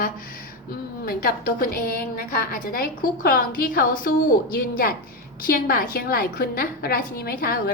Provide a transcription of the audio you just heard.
เหมือนกับตัวคุณเองนะคะ อาจจะได้คู่ครองที่เขาสู้ยืนหยัดเคียงบ่าเคียงไหล่คุณนะ ราชินีไม้เท้าหรือ